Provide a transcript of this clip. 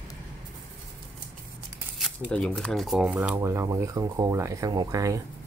Chúng ta dùng cái khăn cồn lau và lau bằng cái khăn khô lại, khăn 1-2 á.